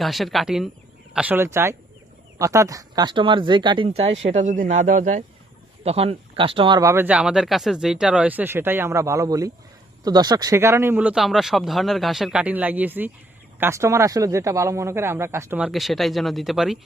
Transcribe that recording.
ঘাসের কাটিং আসলে চাই, অর্থাৎ কাস্টমার যে কাটিং চায় সেটা যদি না দেওয়া যায় তখন কাস্টমার ভাবে যে আমাদের কাছে যেইটা রয়েছে সেটাই আমরা ভালো বলি। তো দর্শক, সে কারণেই মূলত আমরা সব ধরনের ঘাসের কাটিং লাগিয়েছি। কাস্টমার আসলে যেটা ভালো মনে করে আমরা কাস্টমারকে সেটাই যেন দিতে পারি।